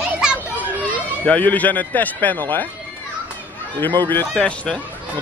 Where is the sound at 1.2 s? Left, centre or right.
Centre.